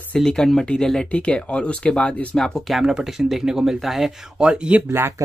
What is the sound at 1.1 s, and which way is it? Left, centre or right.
Speech, left.